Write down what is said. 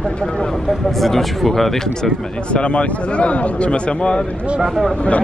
نزيدو نشوفوا هذه 85. السلام عليكم. شو ما سموها هذه؟